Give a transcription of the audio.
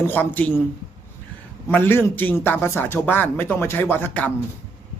ความจริง มันเรื่องจริงตามภาษาชาวบ้านไม่ต้องมาใช้วาทกรรม